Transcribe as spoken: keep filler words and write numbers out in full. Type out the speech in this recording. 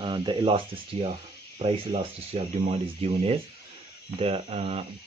Uh, the elasticity of price elasticity of demand is given as the uh,